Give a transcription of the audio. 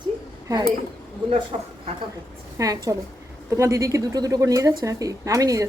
হ্যাঁ। এইগুলো সব ফাঁকা করছে। হ্যাঁ চলো। তো তোমার দিদি কি দুটো দুটো করে নিয়ে যাচ্ছে নাকি? আমি নিয়ে যাচ্ছি।